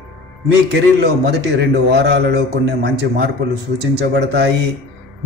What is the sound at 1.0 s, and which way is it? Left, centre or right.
A man's voice, right.